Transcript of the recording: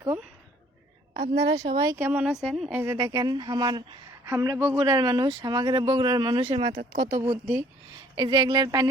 আপনারা সবাই কেমন আছেন? এই যে দেখেন, আমরা বগুড়ার মানুষ, আমাদের বগুড়ার মানুষের মাথাত কত বুদ্ধি। এই যে এগুলার পানি।